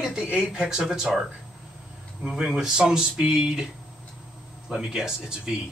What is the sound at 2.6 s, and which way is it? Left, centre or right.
Speech, centre.